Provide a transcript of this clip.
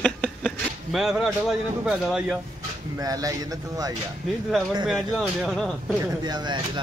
میں فیر آٹو لائی جانا، توں پیدل آئی آ۔ میں لائی جانا، توں آئی آ۔ نہیں، ڈرائیور میں چلان ڈیا نا۔ جاندیاں میں چلا۔